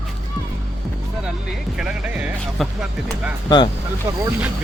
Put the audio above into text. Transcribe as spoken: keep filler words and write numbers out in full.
Sir, ಅಲ್ಲಿ ಕೆಳಗಡೆ footpath ಇದೆಯಲ್ಲ, ಹಾಂ. ಸ್ವಲ್ಪ ರೋಡ್ ಮೇಲೆ.